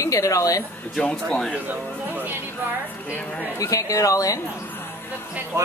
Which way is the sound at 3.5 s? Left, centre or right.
Left.